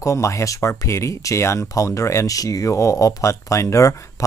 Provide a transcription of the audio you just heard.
Maheshwar Peri, jean founder and CEO of Pathfinder